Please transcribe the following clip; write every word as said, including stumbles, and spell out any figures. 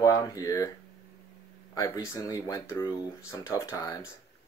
While I'm here, I recently went through some tough times.